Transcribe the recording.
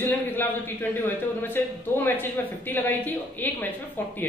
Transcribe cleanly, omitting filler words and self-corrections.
New Zealand के खिलाफ जो T20 हुए थे उनमें से 2 मैचेस में 50 लगाई थी और एक मैच में 48।